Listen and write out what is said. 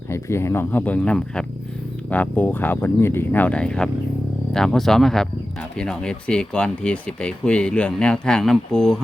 ให้พี่ให้น้องเฮาเบิ่งนำครับ ว่าปู่ขาวเพิ่นมีดีแนวใดครับ ตามพศมาครับพี่น้อง FC ก่อนที่สิไปคุยเรื่องแนวทางนำปู่